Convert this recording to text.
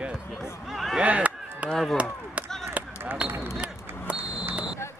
Jest. Brawo.